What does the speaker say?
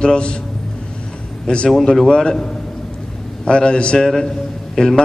En segundo lugar, agradecer el